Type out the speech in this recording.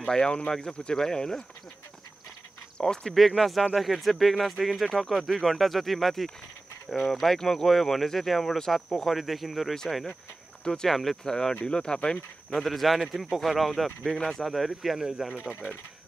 भाइ आउनु बाँकी छ, फुच्चे भाइ होइन। अस्ति बेगनास जाँदाखेरि चाहिँ बेगनासदेखि चाहिँ ठक्क 2 घन्टा जति माथि बाइकमा गयो भने चाहिँ त्यहाँबाट सात पोखरी देखिँदो रहेछ होइन। त्यो चाहिँ हामीले ढिलो थाहा पायौँ, नत्र जाने थियौँ पोखरा आउँदा बेगनास जाँदाखेरि त्यहाँनिर जानु तपाईँहरू।